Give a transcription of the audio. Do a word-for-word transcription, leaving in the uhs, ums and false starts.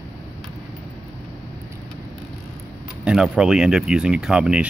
And I'll probably end up using a combination.